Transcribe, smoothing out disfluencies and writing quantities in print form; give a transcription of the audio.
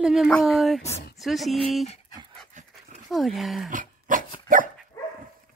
Hola, mi amor. Susi. Hola.